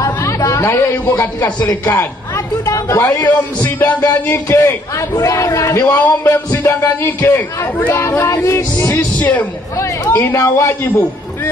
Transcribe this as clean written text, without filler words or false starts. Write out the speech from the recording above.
Na yeye yuko katika serikali. Kwa hiyo msidanganyike, niwaombe msidanganyike. CCM ina wajibu.